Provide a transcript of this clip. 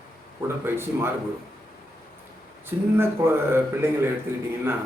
உடற்பயிற்சி மாறுபடும். சின்ன பிள்ளைங்களை எடுத்துக்கிட்டிங்கன்னா.